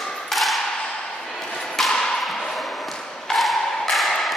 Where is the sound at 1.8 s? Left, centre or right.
Centre.